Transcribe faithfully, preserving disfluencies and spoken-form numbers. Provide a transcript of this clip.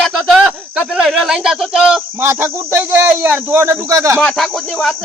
જતો તો કે પેલો હીરો લઈને જતો તો? માથાકૂટ થઈ જાય યાર, જો નટુ કાકા. માથાકૂટની વાત.